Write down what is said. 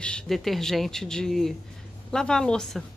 Detergente de lavar a louça.